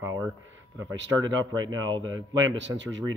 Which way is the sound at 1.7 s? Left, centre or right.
Right.